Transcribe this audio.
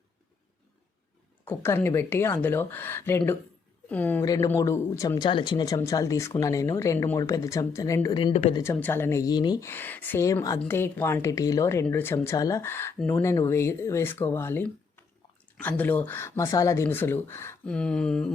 కుక్కర్ని పెట్టి అందులో 2-3 చెంచాల చిన్న చెంచాలు తీసుకున్నా నేను. 2-3 పెద్ద చెంచా, రెండు పెద్ద చెంచాల నెయ్యిని సేమ్ అంతే క్వాంటిటీలో 2 చెంచాల నూనెను వేసుకోవాలి. అందులో మసాలా దినుసులు.